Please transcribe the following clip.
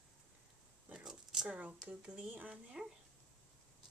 Little girl googly on there.